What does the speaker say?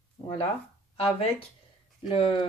Voilà, avec le.